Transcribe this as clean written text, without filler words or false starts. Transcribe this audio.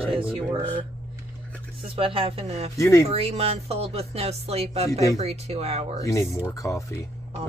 As you were. This is what happened to a 3-month-old with no sleep up every 2 hours. You need more coffee.